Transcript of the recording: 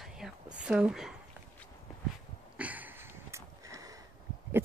Yeah, so it's